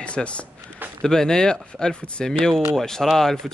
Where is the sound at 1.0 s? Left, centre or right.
Centre.